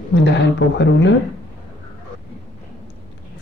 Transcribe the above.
with the help of a ruler.